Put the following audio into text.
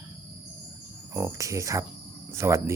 โอเคครับ สวัสดี